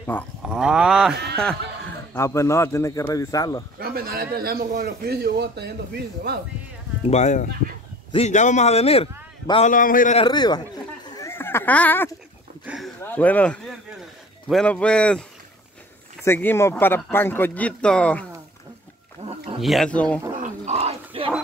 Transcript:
Pues no, tiene que revisarlo. No, hombre, no le tenemos con el oficio, vos estás haciendo oficio, vamos. Vaya. Sí, ya vamos a venir. Vamos, vamos a ir allá arriba. Bueno, pues seguimos para Pancoyito. Y eso.